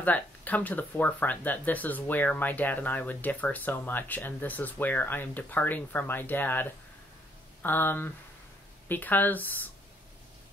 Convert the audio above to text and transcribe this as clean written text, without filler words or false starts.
That come to the forefront, that this is where my dad and I would differ so much, and this is where I am departing from my dad. Because